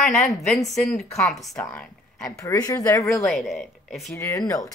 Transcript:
And Vincent Compestine. I'm pretty sure they're related, if you didn't notice.